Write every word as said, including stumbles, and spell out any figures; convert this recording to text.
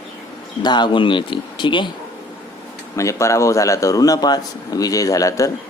दहा गुण मिळतील. ठीक आहे. म्हणजे पराभव झाला तर ऋण पाच, विजय झाला तर.